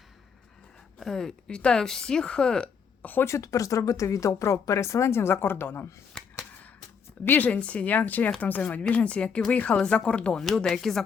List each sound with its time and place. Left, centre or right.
0.9 s speech: centre
3.0 s a woman's voice: left
3.2 s speech: left
7.3 s speech: left
7.6 s speech: left
10.3 s speech: centre